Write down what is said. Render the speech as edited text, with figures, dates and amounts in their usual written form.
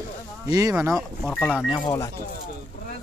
И mana orqalarini ham holati.